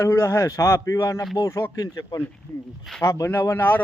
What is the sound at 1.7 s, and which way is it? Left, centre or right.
Speech, left.